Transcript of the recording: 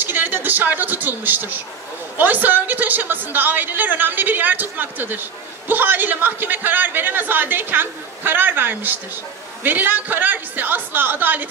İlişkileri de dışarıda tutulmuştur. Oysa örgüt aşamasında aileler önemli bir yer tutmaktadır. Bu haliyle mahkeme karar veremez haldeyken karar vermiştir. Verilen karar ise asla adaleti